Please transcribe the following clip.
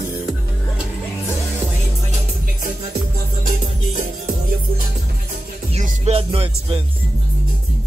You spared no expense.